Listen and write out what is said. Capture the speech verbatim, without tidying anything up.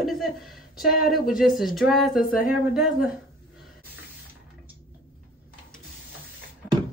This in. Child, it was just as dry as the Sahara Desert.